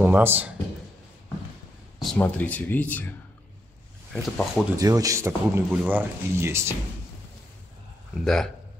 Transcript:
У нас, смотрите, видите, это, по ходу дела, Чистопрудный бульвар и есть. Да.